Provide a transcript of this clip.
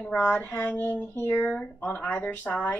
Rod hanging here on either side.